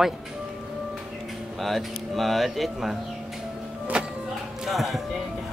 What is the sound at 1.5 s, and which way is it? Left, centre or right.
Speech, centre.